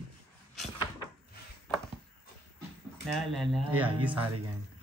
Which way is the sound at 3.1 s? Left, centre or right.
Centre.